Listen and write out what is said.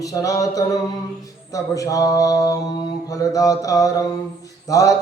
सनातनं तपसां फलदातारं।